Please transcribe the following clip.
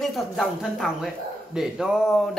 Cái dòng thân thòng ấy để nó.